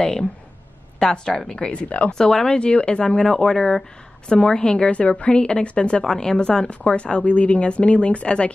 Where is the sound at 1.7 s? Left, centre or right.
Left.